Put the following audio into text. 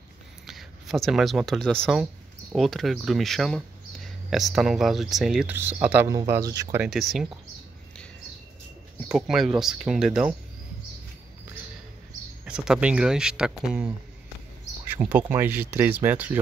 Fazer mais uma atualização. Outra Grumixama. Essa está num vaso de 100 litros. Ela estava num vaso de 45. Um pouco mais grossa que um dedão. Essa tá bem grande, tá com acho que um pouco mais de 3 metros de